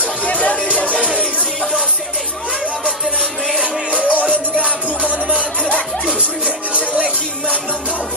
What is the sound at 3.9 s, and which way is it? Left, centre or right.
Music, right.